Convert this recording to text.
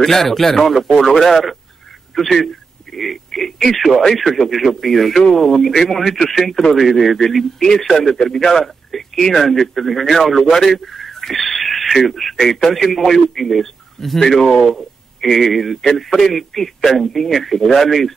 Claro. No lo puedo lograr. Entonces, eso es lo que yo pido. Hemos hecho centros de limpieza en determinadas esquinas, en determinados lugares, que están siendo muy útiles, pero el frentista en líneas generales.